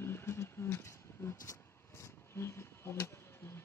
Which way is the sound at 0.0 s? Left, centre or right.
Left.